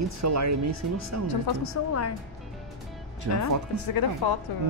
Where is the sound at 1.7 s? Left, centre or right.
Left.